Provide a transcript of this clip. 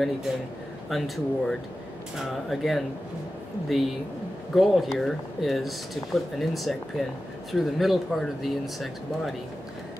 Anything untoward. Again, the goal here is to put an insect pin through the middle part of the insect's body.